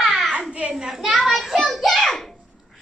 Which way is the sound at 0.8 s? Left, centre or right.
Centre.